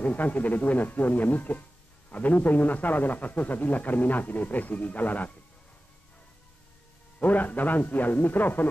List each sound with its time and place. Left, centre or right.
0.0 s a man's voice: left
7.2 s a man's voice: left